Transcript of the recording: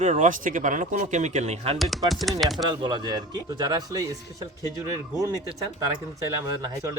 রস থেকে বানানো, কোনো কেমিক্যাল নেই, 100% ন্যাচারাল বলা যায় আর কি। তো যারা আসলে স্পেশাল খেজুরের গুড় নিতে চান তারা কিন্তু চাইলে আমাদের নাহিদ।